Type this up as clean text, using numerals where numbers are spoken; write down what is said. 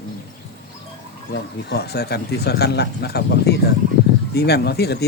ลองวิเคราะห์ใส่กันตีใส่กันละนะครับ บางที่ก็ตีแม่น บางที่ก็ตี